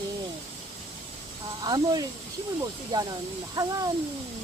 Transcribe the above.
암을 힘을 못 쓰게 하는 항암.